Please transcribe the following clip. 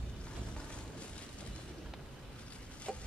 (no speech)